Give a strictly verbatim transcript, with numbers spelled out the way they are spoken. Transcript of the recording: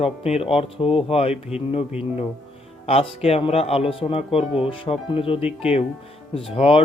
স্বপ্নের অর্থও হয় ভিন্ন ভিন্ন। আজকে আমরা আলোচনা করব স্বপ্নে যদি কেউ ঝড়।